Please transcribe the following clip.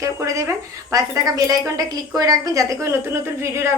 করে দেবেন, পাশে থাকা বেল আইকনটা ক্লিক করে রাখবেন, যাতে করে নতুন নতুন ভিডিওর।